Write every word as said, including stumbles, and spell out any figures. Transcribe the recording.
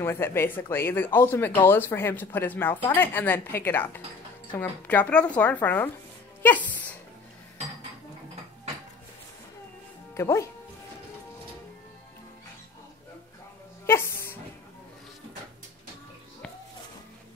With it, basically. The ultimate goal is for him to put his mouth on it and then pick it up. So I'm gonna drop it on the floor in front of him. Yes! Good boy. Yes!